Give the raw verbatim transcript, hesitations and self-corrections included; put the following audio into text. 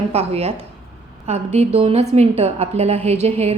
पाहूयात. अगदी दोनच मिनटं आपल्याला हे जे हेअर.